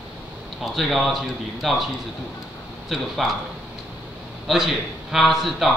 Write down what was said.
好，最高到70，0到70度这个范围，而且它是到。